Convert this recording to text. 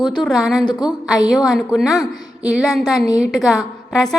కూతురు రానందుకు అయ్యో అనుకున్నా ఇల్లంతా నీట్గా.